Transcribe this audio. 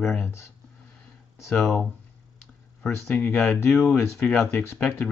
Variance. So first thing you got to do is figure out the expected